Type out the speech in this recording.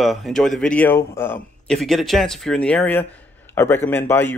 Enjoy the video. If you get a chance, if you're in the area, I recommend Bayou